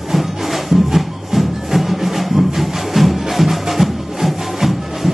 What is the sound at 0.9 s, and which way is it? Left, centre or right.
Music, centre.